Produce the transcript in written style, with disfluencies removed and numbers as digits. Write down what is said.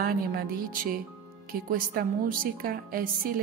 L'anima dice che questa musica è.